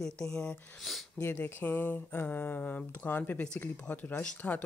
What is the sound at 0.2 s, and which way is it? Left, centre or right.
Speech, centre.